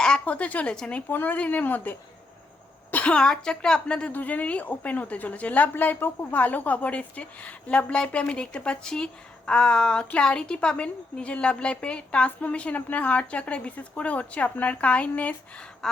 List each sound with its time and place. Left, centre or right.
0.0 s speech: centre
1.1 s a woman's voice: left
4.1 s a woman's voice: left
15.8 s a sound: centre